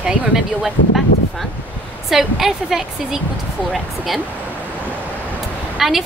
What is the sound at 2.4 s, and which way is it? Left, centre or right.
Speech, centre.